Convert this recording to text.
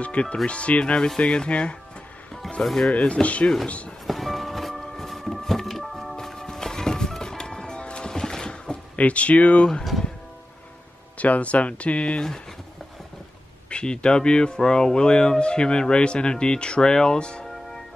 Get the receipt and everything in here. So here is the shoes. HU 2017 PW Pharrell Williams Human Race NMD Trails.